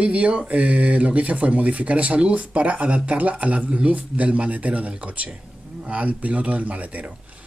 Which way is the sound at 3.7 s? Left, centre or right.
Centre.